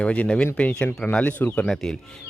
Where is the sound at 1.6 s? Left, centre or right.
Centre.